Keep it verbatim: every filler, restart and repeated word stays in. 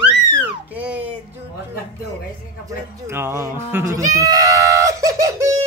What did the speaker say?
बहुत गंदे हो गए इसके कपड़े। हाँ।